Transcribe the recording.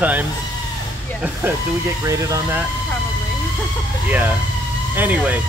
Times. Yeah. Do we get graded on that? Probably. Yeah. Anyway,